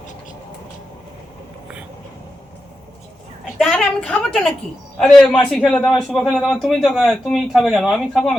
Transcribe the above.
তার আমি খাবো তো নাকি? আরে মাসি খেলে দাও, শুভ খেলে দাও, তুমি তো তুমি খাবে কেন? আমি খাবো।